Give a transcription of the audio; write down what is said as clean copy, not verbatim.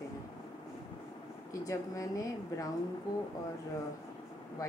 हैं कि जब मैंने ब्राउन को और वाइट।